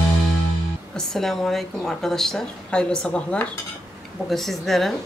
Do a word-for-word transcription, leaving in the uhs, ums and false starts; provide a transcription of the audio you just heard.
Esselamu Aleyküm arkadaşlar. Hayırlı sabahlar. Bugün sizlere